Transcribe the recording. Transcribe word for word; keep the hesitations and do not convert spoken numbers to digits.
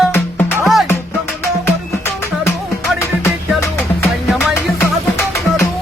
ఆ యుద్ధములో ఒరుగుతున్నారు అడవి బిడ్డలు, సైన్యమయ్యి సాగుతున్నారు.